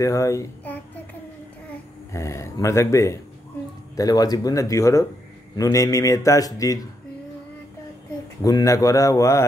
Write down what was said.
হয়। হ্যাঁ, মনে থাকবে? তাহলে ওয়াজিব গুন্না দুই হরফ, নুনে মিমে তাসদিদ, গুন্না করা।